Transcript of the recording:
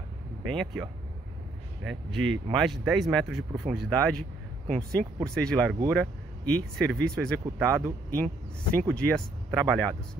Bem aqui, ó, né? De mais de 10 metros de profundidade, com 5 por 6 de largura e serviço executado em 5 dias trabalhados.